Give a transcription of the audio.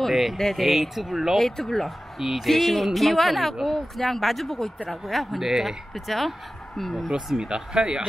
네. 네네. A2 블럭. A2 블럭. 이제 신혼 B1하고 그냥 마주보고 있더라고요. 보니까. 네. 그죠? 그렇습니다.